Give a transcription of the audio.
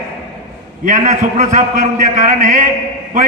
यांना सुपडं साफ करून द्या, कारण हे.